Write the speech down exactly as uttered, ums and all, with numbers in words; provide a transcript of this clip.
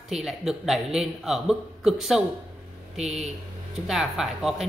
thì lại được đẩy lên ở mức cực sâu. Thì chúng ta phải có khái.